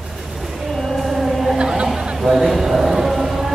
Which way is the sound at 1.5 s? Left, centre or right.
Right.